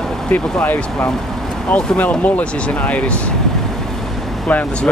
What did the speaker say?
A typical Irish plant. Alchemilla mollis is an Irish plant as well.